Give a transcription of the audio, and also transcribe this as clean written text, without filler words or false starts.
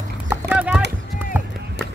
Go, guys.